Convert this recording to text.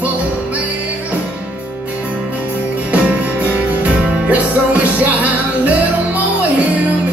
Old man. Yes, I wish I had a little more him.